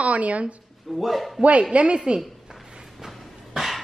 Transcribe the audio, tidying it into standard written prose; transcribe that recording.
Onions. What? Wait, let me see.